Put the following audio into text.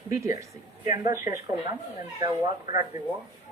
BTRC. Tender শেষ করলাম, work order দিব।